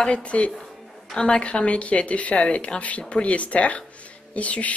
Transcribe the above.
Arrêter un macramé qui a été fait avec un fil polyester, il suffit.